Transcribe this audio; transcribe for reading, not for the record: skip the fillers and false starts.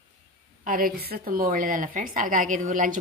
ಆರೋಗ್ಯ ಸಹ ತುಂಬ ಒಳ್ಳೆಯದಲ್ಲ ಫ್ರೆಂಡ್ಸ್. ಹಾಗಾಗಿ ಇದು ಲಂಚ್.